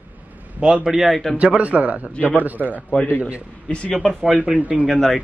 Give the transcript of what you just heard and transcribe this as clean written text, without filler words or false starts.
बहुत बढ़िया आइटम, जबरदस्त लग रहा है सर, जबरदस्त लग रहा है, क्वालिटी जबरदस्त। इसी के ऊपर फॉइल प्रिंटिंग के अंदर।